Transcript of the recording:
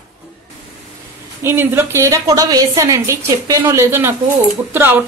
నేను ఇందులో కీర కూడా వేసానండి, చెప్పానో లేదో నాకు గుర్తు రావట్లేదు.